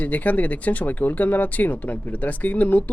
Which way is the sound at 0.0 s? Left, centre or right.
Left.